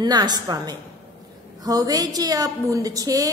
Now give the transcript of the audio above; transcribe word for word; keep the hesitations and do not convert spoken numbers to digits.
નાશ પામે. હવે જે આ બૂંદ છે.